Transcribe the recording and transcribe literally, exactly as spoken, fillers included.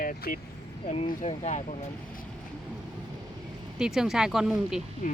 ติดอันเชิงชายพวกนั้น ติดเชิงชายก่อนมุงติ